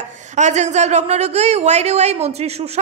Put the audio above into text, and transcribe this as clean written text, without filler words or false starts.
A jwngjal rokno rwgwi waire wai montri Sushant.